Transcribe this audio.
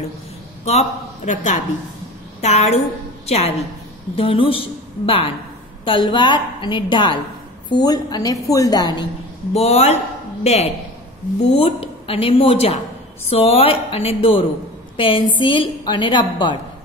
Cup રકાબી, તાળું ચાવી, ધનુષ બાણ, તલવાર અને ઢાલ, ફૂલ અને ફૂલદાની, બોલ બેટ, બૂટ અને મોજા, સોય અને દોરો, પેન્સિલ અને રબડ.